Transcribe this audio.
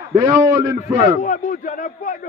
They are holding firm.